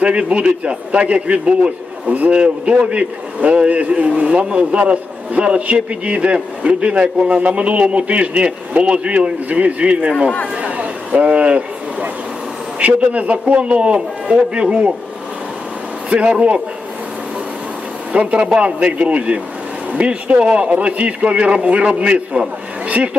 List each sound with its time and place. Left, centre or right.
0.0 s a man's voice: right
2.0 s a man's voice: right
2.3 s a man's voice: right
10.5 s a sound: right
12.8 s a man's voice: right
16.0 s a man's voice: right
18.1 s speech: right
18.3 s a man's voice: right